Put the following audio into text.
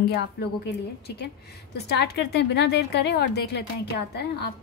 आप लोगों के लिए, ठीक है। तो स्टार्ट करते हैं बिना देर करे और देख लेते हैं क्या आता है। आप।